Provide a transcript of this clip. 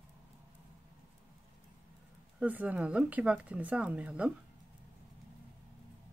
Hızlanalım ki vaktinizi almayalım.